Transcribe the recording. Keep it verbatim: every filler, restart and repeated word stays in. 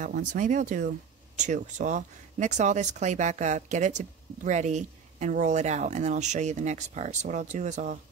That one. So maybe I'll do two. So I'll mix all this clay back up, get it to ready, and roll it out, and then I'll show you the next part. So what I'll do is I'll